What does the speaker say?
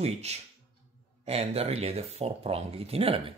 Switch and relay the four-prong heating element.